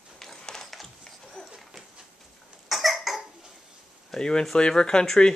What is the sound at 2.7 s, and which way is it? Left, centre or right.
Cough, centre.